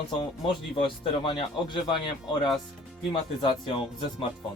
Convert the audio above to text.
Możliwość sterowania ogrzewaniem oraz klimatyzacją ze smartfonu.